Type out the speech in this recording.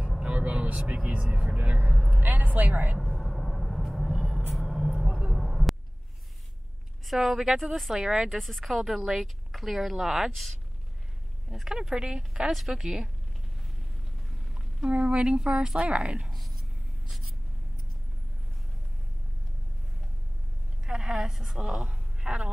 Now we're going to a speakeasy for dinner. And a sleigh ride. So we got to the sleigh ride. This is called the Lake Clear Lodge. And it's kind of pretty, kind of spooky. We're waiting for our sleigh ride. Pat has his little hat on.